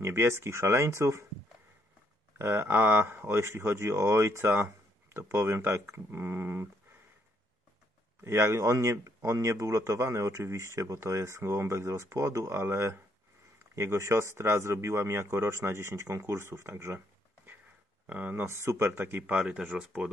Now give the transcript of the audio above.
Niebieskich szaleńców. A jeśli chodzi o ojca, to powiem tak, jak on nie był lotowany oczywiście, bo to jest gołąbek z rozpłodu, ale jego siostra zrobiła mi jako roczna 10 konkursów, także no super takiej pary też rozpłodowej.